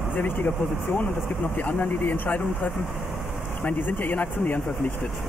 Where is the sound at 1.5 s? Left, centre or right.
Left.